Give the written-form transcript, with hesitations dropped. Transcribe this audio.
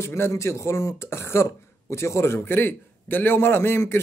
بنادم تيدخل متأخر وتيخرج بكري؟ قال لهم راه ما يمكنش.